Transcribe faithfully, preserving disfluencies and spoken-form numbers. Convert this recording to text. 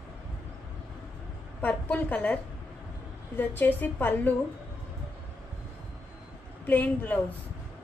Purple colour. ఇది వచ్చేసి పళ్ళు, ప్లెయిన్ బ్లౌజ్.